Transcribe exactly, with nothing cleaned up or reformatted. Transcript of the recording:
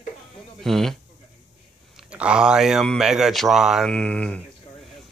Hmm. I am Megatron.